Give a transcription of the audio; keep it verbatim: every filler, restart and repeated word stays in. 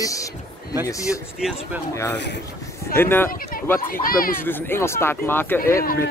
Met stiersperma. Ja, en uh, wat ik, we moesten dus een Engels taak maken, hè, met.